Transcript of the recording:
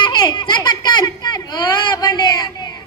आहे, चल पटकन. ओ बंड्या.